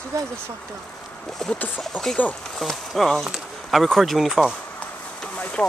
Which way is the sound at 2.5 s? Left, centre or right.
Centre.